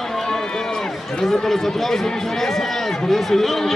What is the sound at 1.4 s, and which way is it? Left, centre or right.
Speech, centre.